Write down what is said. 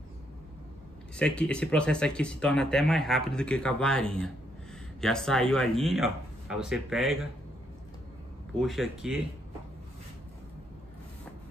Esse processo aqui se torna até mais rápido do que com a varinha. Já saiu a linha, ó. Aí você pega, puxa aqui.